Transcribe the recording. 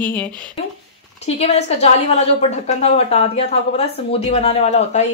है। ठीक है, मैंने इसका जाली वाला जो ऊपर ढक्कन था वो हटा दिया था। आपको पता है स्मूदी बनाने वाला होता है।